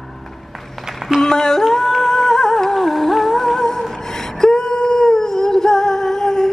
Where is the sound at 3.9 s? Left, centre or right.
Centre.